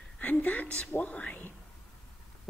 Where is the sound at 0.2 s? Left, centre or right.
Left.